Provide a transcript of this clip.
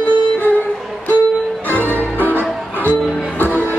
(no speech)